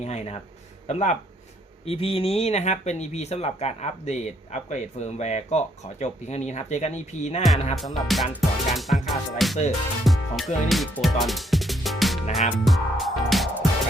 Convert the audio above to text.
ให้นะครับสำหรับ EP นี้นะครับเป็น EP สำหรับการอัปเดตอัปเกรดเฟิร์มแวร์ก็ขอจบเพียงแค่นี้นะครับ เจอกัน EP หน้านะครับสำหรับการสอนการตั้งค่า slicer ของเครื่อง AnyBiz Proton นะครับ